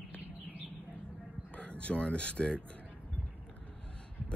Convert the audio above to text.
Join the stick.